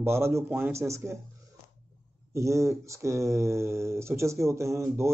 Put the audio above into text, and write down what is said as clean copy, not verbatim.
12 जो पॉइंट्स हैं इसके, ये इसके स्विचेस के होते हैं। 2